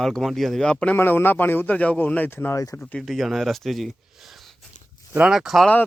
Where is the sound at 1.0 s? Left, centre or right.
Left.